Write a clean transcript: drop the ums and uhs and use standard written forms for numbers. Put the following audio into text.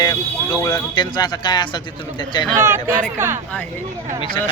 गवळण त्यांचं असं काय असेल ते तुम्ही त्या चॅनलवर कार्यक्रम आहे.